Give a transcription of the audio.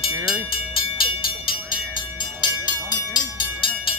Gary.